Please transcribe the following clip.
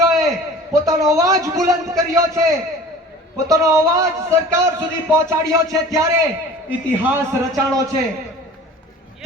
પોતાનો અવાજ બુલંદ કર્યો છે, પોતાનો અવાજ સરકાર સુધી પહોંચાડ્યો છે, ત્યારે ઇતિહાસ રચાણો છે.